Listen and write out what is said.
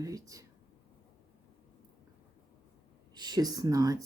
16.